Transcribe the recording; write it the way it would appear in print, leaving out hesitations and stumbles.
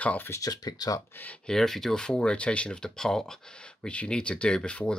Cut off is just picked up here. If you do a full rotation of the pot, which you need to do before